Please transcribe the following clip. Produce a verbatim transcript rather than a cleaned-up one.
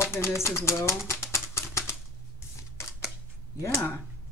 In this as well. Yeah.